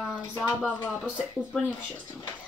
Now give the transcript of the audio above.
zábava, prostě úplně všechno.